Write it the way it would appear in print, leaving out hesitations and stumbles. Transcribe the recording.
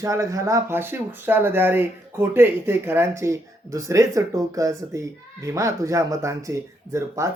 वृक्षाला घाला फाशी वृक्षाला द्या रे, खोटे इथे खऱ्यांचे दुसरेच टोक असते. भीमा तुझ्या मतांचे जर पाच.